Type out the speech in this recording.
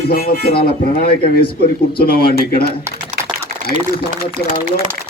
సంవత్సరాల ప్రణాళిక వేసుకొని కూర్చున్నవాడిని ఇక్కడ. 5 సంవత్సరాల్లో.